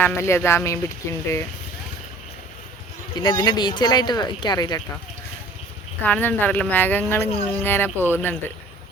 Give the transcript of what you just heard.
Family അതാ മീൻ പിടിക്കുന്നുണ്ട്. പിന്നെ ഇതിന്റെ ഡീറ്റെയിൽ ആയിട്ട് എനിക്കറിയില്ല കേട്ടോ. കാണുന്നുണ്ടറിയില്ല, മേഘങ്ങൾ ഇങ്ങനെ പോകുന്നുണ്ട്.